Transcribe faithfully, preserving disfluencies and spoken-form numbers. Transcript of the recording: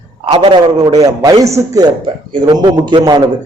அவரவர்களுடைய வயசுக்கு ஏற்ப, இது ரொம்ப முக்கியமானது.